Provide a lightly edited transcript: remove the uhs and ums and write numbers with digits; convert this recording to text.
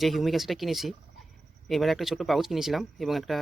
যে হিউমিক অ্যাসিডটা কিনেছি, এবারে একটা ছোট্ট পাউচ কিনেছিলাম এবং একটা।